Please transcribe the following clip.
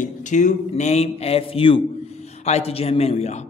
To name a few، هاي تجي همين وياها.